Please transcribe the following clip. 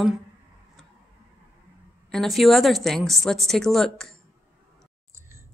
And a few other things. Let's take a look.